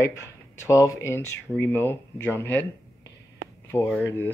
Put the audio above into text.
12-inch Remo drumhead for the